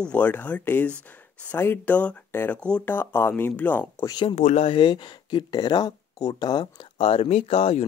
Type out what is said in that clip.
World Heritage Site the Terracotta Army belong. Question बोला है कि टेराकोटा आर्मी का।